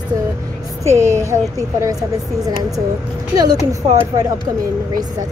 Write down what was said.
To stay healthy for the rest of the season and to, looking forward for the upcoming races at